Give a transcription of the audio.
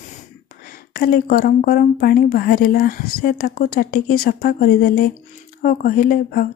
ଖାଲି ଗରମ ଗରମ ପାଣି ବାହାରିଲା। ସେ ତାକୁ ଚାଟିକି ସଫା କରିଦେଲେ ଓ କହିଲେ, ଭାଉଜ।